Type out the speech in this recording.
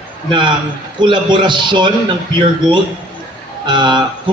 Ng kolaborasyon ng Puregold.